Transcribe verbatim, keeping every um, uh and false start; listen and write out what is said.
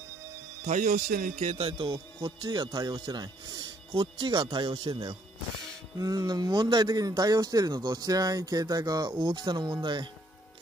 対応してない携帯と、こっちが対応してない。こっちが対応してんだよ。うん、問題的に対応してるのとしてない携帯が大きさの問題。